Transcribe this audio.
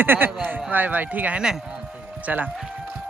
Bye bye, ठीक है ना, चला।